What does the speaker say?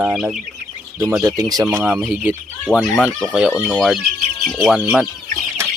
Dumadating sa mga mahigit 1 month o kaya onward 1 month.